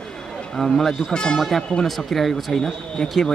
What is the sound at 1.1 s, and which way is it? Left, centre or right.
Speech, centre.